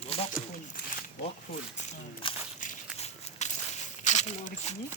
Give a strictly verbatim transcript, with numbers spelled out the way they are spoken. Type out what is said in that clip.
বক ফুল। বক ফুল। আসলে ওটা কি?